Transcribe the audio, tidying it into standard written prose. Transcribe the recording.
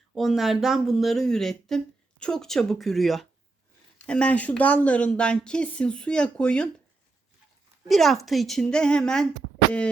Onlardan bunları ürettim. Çok çabuk ürüyor. Hemen şu dallarından kesin, suya koyun. Bir hafta içinde hemen.